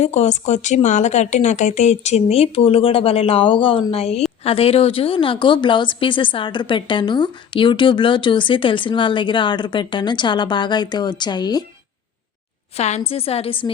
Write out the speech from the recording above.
కోసుకొచ్చి మాల కట్టి నాకైతే ఇచ్చింది. పూలు కూడా భలే లావుగా ఉన్నాయి. అదే రోజు నాకు blouse pieces order పెట్టాను. యూట్యూబ్లో చూసి తెలిసిన వాళ్ళ దగ్గర ఆర్డర్ పెట్టాను. చాలా బాగా అయితే వచ్చాయి. ఫ్యాన్సీ శారీస్.